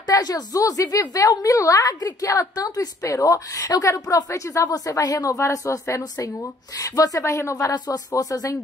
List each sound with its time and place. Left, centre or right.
0.1 s a woman's voice: left
7.7 s a woman's voice: left